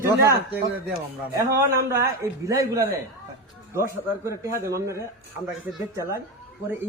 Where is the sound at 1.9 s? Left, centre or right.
Centre.